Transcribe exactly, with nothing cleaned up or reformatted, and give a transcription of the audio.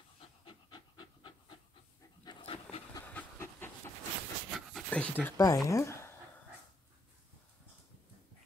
Beetje dichtbij, hè?